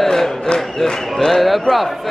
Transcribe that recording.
Prophet.